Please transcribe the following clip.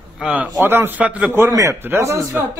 Ha, odam sifatida ko'rmayapti-da sizni. Odam sifatida.